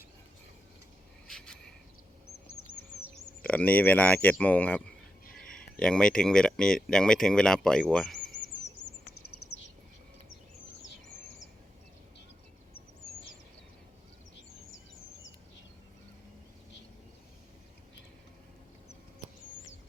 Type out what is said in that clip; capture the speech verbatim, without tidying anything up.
ตอนนี้เวลาเจ็ดโมงครับ ยังไม่ถึงเวลามียังไม่ถึงเวลาปล่อยวัว